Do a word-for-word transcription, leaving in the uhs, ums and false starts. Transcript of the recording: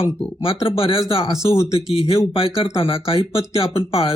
सांगतो. मात्र बऱ्याचदा असं होतं की हे उपाय करताना काही पथ्य आपण पाळावे.